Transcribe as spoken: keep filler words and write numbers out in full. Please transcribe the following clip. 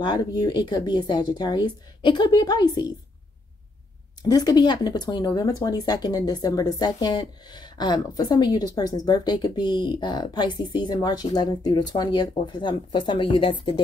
Lot of you, it could be a Sagittarius. It could be a Pisces. This could be happening between November twenty-second and December the second. Um, for some of you, this person's birthday could be uh, Pisces season, March eleventh through the twentieth. Or for some, for some of you, that's the day.